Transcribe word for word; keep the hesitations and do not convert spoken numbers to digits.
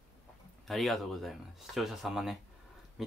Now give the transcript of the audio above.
ありがとうございます。視聴者様ね。見